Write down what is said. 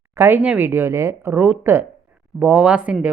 കഴിഞ്ഞ വീഡിയോയിൽ റൂത്ത് ബോവാസിൻ്റെ